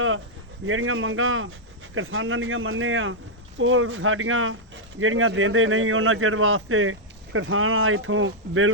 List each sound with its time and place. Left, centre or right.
0.6 s speech: right